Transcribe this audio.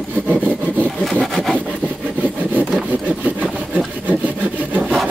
(no speech)